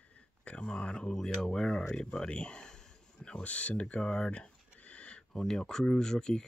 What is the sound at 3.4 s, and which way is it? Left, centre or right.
Speech, left.